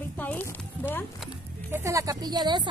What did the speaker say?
Ahí, vean, esta es la capilla de